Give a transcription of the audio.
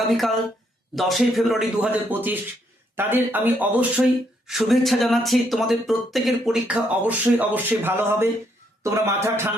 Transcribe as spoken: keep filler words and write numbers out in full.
আগামীকাল দশই ফেব্রুয়ারি দু হাজার পঁচিশ, তাদের আমি অবশ্যই শুভেচ্ছা জানাচ্ছি। তোমাদের প্রত্যেকের পরীক্ষা অবশ্যই অবশ্যই ভালো হবে। তোমরা মাথা ঠান্ডা।